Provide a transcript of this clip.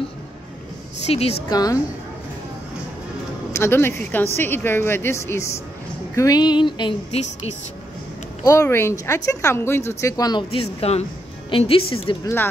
See this gown. I don't know if you can see it very well. This is green and this is orange. I think I'm going to take one of these gown. And this is the black.